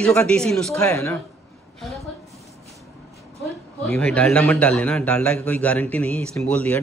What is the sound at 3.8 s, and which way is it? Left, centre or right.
A woman's voice, centre.